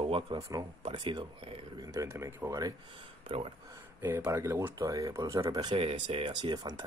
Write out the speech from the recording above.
Warcraft, ¿no? Parecido, evidentemente me equivocaré, pero bueno. Para que le guste por los RPG es así de fantasía.